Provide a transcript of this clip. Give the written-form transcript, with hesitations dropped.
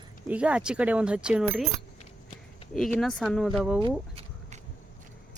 ಈಗ ಆಚೆ ಕಡೆ ಒಂದು ಹಚ್ಚಿವಿ ನೋಡ್ರಿ. ಈಗಿನ ಸಣ್ಣ ಅದಾವವು.